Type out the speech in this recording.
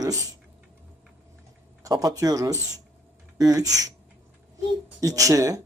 Kapatıyoruz. 3, 2.